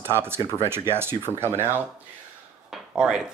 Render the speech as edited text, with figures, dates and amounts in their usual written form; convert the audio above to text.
Top that's going to prevent your gas tube from coming out. All right, at